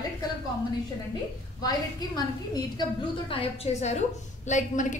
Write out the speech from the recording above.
Violet colour combination అండి. Violet కి మనకి నీట్ గా బ్లూ తో టైఅప్ చేశారు. లైక్ మనకి.